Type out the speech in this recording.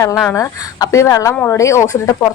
വെള്ളമാണ്. അപ്പോൾ ഈ വെള്ളം ഓൾറെഡി ഓസിലിട്ട്.